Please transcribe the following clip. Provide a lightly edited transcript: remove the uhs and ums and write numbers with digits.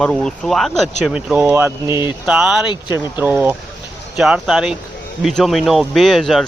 તમારું સ્વાગત છે મિત્રો. આજની તારીખ છે મિત્રો 4 તારીખ, બીજો મહિનો 2000.